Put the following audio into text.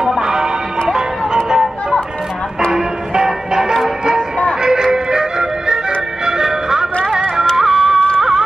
5番、一番の福岡の皆さん、くださいました。